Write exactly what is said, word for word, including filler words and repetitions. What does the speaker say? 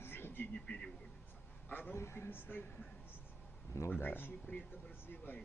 Виде не переводится. А наука не стоит на месте. Она Ну да. еще и при этом развивается.